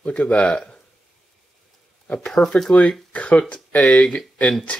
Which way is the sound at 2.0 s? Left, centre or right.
Left.